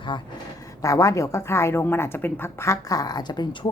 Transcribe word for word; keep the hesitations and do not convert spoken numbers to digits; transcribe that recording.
ค่ะ แต่ว่าเดี๋ยวก็คลายลงมันอาจจะเป็นพักๆค่ะ อาจจะเป็นช่วง